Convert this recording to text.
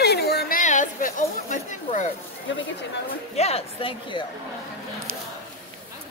Need to wear a mask, but oh look, my thing broke. You want me to get you another one? Yes, thank you.